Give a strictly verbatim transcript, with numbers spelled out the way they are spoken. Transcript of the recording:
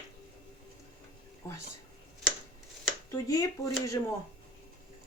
Ось. Тоді поріжемо.